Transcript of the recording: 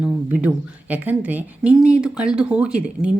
ಬಿಡು. ಯಾಕಂದರೆ ನಿನ್ನೆ ಇದು ಕಳೆದು ಹೋಗಿದೆ. ನಿನ್ನೆ.